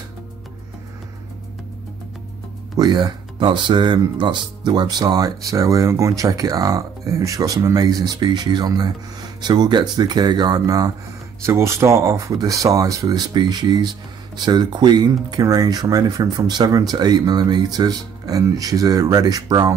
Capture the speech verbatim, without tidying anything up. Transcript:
But yeah, that's um, that's the website, so um, go and check it out. Um, she's got some amazing species on there. So we'll get to the care guide now. So we'll start off with the size for the species. So the queen can range from anything from seven to eight millimeters, and she's a reddish brown.